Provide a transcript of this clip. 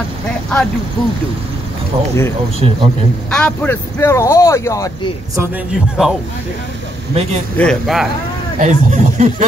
I do voodoo. Oh, yeah. Oh shit. Okay. I put a spell on all y'all dick. So then you, oh shit. Make it. Yeah, bye. Hey,